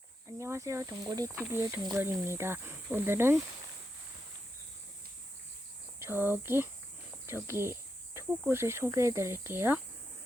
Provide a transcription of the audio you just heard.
안녕하세요. 동고리TV의 동거리입니다. 오늘은 저기 투구꽃을 소개해 드릴게요.